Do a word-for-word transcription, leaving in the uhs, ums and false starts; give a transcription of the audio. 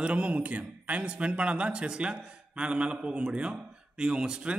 அது ரொம்ப முக்கியம். டைம் ஸ்பெண்ட் பண்ணால் தான் செஸ்ஸில் மேலே மேலே போக முடியும். நீங்கள் உங்கள் ஸ்ட்ரென்த்.